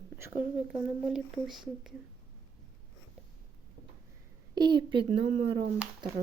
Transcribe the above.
Я ж кажу, яке воно маліпусіньке. І під номером 3.